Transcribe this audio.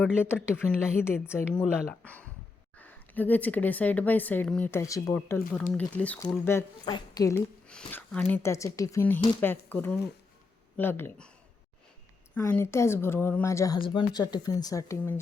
आवडले तर टिफिनलाही देत जाईल मुलाला. लगेच इकडे side by side मी त्याची बॉटल भरून घेतली, school bag pack केली आणि त्याचे टिफिनही पॅक करू लागले. आणि त्याचबरोबर माझ्या हजबंडच्या टिफिनसाठी म्हणजे.